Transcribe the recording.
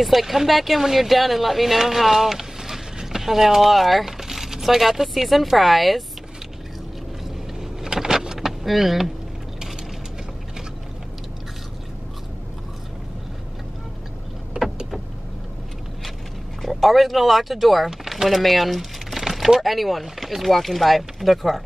He's like, come back in when you're done and let me know how they all are. So I got the seasoned fries. We're always going to lock the door when a man or anyone is walking by the car.